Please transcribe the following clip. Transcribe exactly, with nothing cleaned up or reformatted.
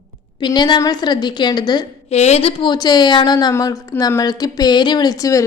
പിന്നെ നമ്മൾ ശ്രദ്ധിക്കേണ്ടത്, ഏത് പൂച്ചയെയാണോ നമ്മൾ നമ്മൾക്ക് പേര് വിളിച്ച് വരുന്നത്.